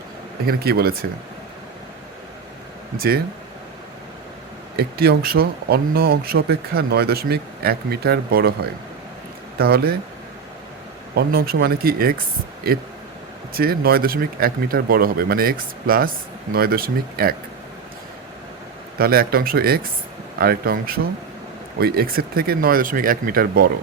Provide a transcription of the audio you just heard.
এখানে কি বলেছে যে একটি অংশ অন্য অংশ অপেক্ষা 9.1 মিটার বড় হয়, তাহলে অন্য অংশ মানে কি এক্স এর চেয়ে 9.1 মিটার বড় হবে, মানে এক্স প্লাস 9.1। তাহলে একটা অংশ এক্স আর একটা অংশ ওই এক্সের থেকে 9.1 মিটার বড়।